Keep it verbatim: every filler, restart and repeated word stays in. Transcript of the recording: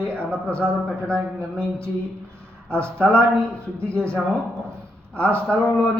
అన్నప్రసాదం పెట్టడానికి నిర్ణయించి ఆ స్థలాన్ని శుద్ధి చేశాము. ఆ స్థలంలోని.